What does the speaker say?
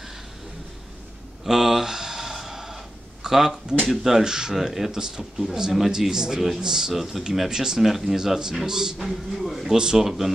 Как будет дальше эта структура взаимодействовать с другими общественными организациями, с госорганами?